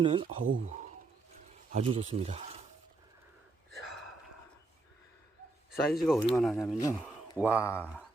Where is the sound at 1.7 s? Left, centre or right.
Right.